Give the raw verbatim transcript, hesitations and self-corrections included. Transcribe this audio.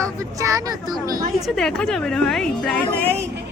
জানো তুমি। কিছু দেখা যাবে না ভাই, ব্রাইট।